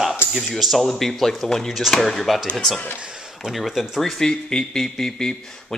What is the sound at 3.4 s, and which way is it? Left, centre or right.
Speech, centre.